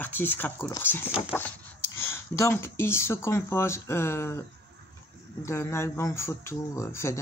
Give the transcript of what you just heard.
Partie Scrap Colors. Donc, il se compose d'un album photo, enfin.